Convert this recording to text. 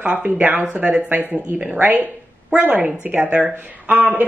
Coffee down so that it's nice and even, right? We're learning together. It